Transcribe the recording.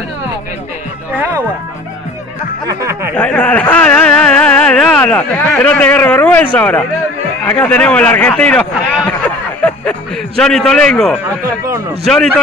Es agua. No, que no te agarre vergüenza ahora. Acá tenemos el argentino Johnny Tolengo. Johnny.